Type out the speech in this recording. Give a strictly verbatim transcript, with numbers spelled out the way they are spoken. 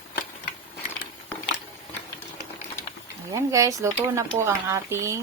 Ayan guys, luto na po ang ating